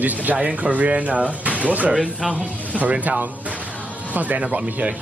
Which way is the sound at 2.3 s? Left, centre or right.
Right.